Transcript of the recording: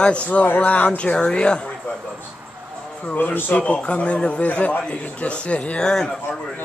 Nice little lounge area for when people come in to visit. You can just sit here and